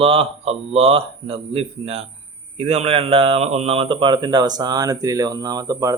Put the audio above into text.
അല്ലാഹ് അല്ലാഹ് നളിഫ്ന. ഇത് നമ്മൾ ഒന്നാമത്തെ പാഠത്തിന്റെ അവസാനത്തിലെ ഒന്നാമത്തെ.